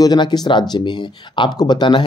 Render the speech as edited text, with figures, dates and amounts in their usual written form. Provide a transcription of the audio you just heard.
योजना किस राज्य में है? आपको बताना है।